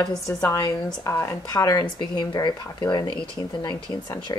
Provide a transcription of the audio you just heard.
His designs and patterns became very popular in the 18th and 19th century.